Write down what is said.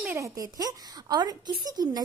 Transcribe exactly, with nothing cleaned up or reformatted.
में रहते थे और किसी की।